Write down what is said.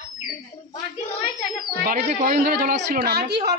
বাড়িতে কদিন ধরে জল আসছিল না আপনার?